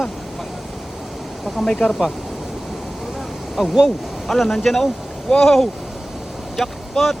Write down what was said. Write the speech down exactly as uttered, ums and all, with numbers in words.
Baka may karpa. Ah, wow! Ala, nandyan na oh. Wow! Jackpot!